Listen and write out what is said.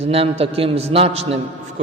Днем таким значним в